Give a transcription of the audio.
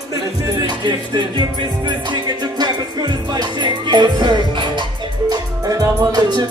Lifted and gifted, you misfits can't get your crap as good as my shit gets. Okay, and I'ma let you.